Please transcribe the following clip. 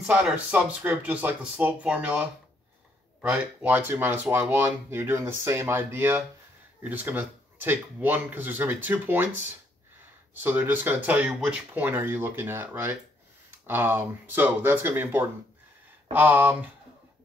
Inside our subscript, just like the slope formula, right? Y2 minus y1, you're doing the same idea. You're just going to take one, because there's going to be 2 points. So they're just going to tell you which point are you looking at, right? So that's going to be important.